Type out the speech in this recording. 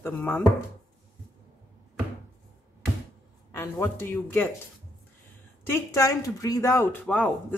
The month. And what do you get? Take time to breathe out. Wow,